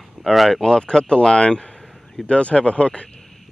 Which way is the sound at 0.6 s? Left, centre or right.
Centre.